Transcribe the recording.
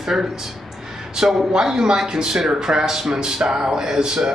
30s. So why you might consider Craftsman style as